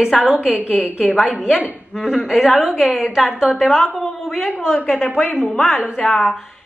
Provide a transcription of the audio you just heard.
Es algo que va y viene. Es algo que tanto te va como muy bien como que te puede ir muy mal. O sea,